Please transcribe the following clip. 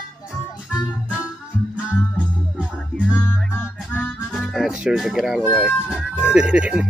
All right, Susan, get out of the way.